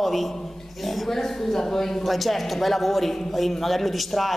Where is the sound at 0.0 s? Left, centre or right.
Centre.